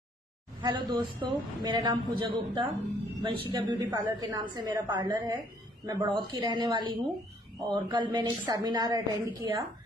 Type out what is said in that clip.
Hello दोस्तों, मेरा नाम पूजा गुप्ता, वंशिका ब्यूटी पार्लर के नाम से मेरा पार्लर है। मैं बड़ौत की रहने वाली हूँ और कल मैंने एक सेमिनार अटेंड किया।